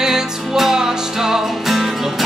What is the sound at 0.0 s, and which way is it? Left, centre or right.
Music, centre.